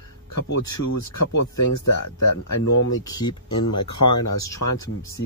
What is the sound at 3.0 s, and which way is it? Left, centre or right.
Speech, centre.